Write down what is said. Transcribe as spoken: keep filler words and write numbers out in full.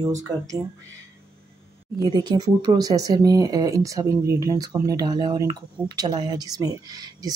Use करती हूँ। ये देखें, फूड प्रोसेसर में इन सब इंग्रेडिएंट्स को हमने डाला और इनको खूब चलाया, जिसमें जिस।